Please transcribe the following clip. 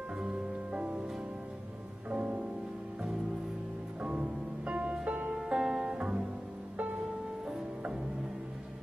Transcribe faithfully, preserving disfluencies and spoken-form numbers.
(no speech)